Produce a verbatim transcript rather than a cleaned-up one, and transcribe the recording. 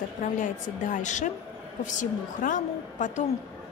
Отправляется дальше по всему храму, потом.